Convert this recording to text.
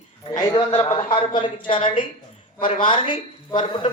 516 రూపాయలకి ఇచ్చారండి. మరి వారిని వారి కుటుంబ.